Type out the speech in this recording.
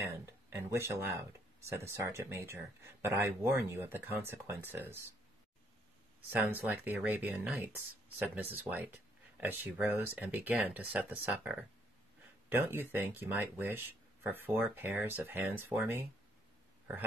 And wish aloud," said the sergeant-major, "but I warn you of the consequences." "Sounds like the Arabian Nights," said Mrs. White, as she rose and began to set the supper. "Don't you think you might wish for four pairs of hands for me?" Her